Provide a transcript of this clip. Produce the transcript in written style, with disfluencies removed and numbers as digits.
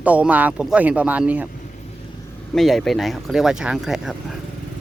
โตมาผมก็เห็นประมาณนี้ครับ ไม่ใหญ่ไปไหนครับเขาเรียกว่าช้างแคระครับ